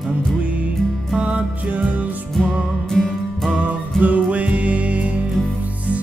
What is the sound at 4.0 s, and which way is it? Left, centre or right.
Music, right.